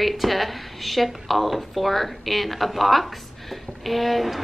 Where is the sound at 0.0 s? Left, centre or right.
Centre.